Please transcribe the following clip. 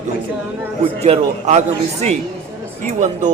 ಪೂಜ್ಯರು ಆಗಮಿಸಿ ಈ ಒಂದು.